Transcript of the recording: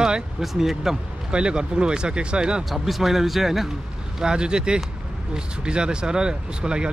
है। खुस नि एकदम। कहिले घर पुग्नु भइसकेको छ होइन? 26 महिना पछि होइन। र आज चाहिँ त्यही ऊ छुट्टी जाँदैछ र उसको लागि।